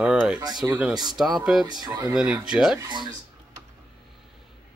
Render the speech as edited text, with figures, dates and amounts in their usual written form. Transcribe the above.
Alright, so we're going to stop it and then eject.